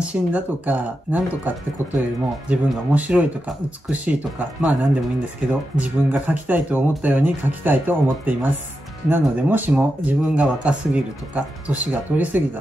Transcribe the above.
身だとか何とかってことよりも、自分が面白いとか美しいとか、まあ何でもいいんですけど、自分が描きたいと思ったように描きたいと思っています。なので、もしも自分が若すぎるとか、年が取りすぎた。